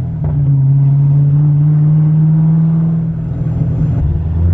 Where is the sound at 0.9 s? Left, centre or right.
Left.